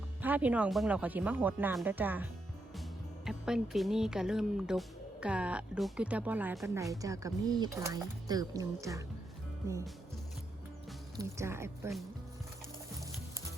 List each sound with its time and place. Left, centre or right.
0.2 s a woman's voice: centre
11.2 s a woman's voice: centre